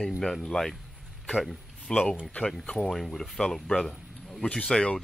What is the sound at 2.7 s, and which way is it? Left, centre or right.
Speech, centre.